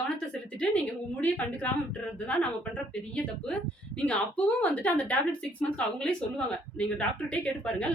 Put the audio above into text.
கவனத்தை செலுத்திட்டு நீங்க உங்க முடியை கண்டுக்காம விட்டுறது தான் நம்ம பண்ற பெரிய தப்பு. நீங்க அப்பவும் வந்துட்டு அந்த டேப்லெட் 6 மந்த்ஸ்க்கு அவங்களே சொல்லுவாங்க. நீங்க டாக்டர்கிட்டே கேட்டு பாருங்க.